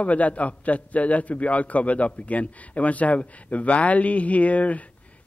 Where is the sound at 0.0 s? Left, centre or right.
Left.